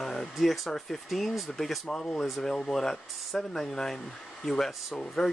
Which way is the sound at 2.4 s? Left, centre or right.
Left.